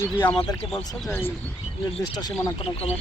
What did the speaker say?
আমাদেরকে বলছে যে এই নির্দিষ্ট সীমানা কোনো ক্রমে।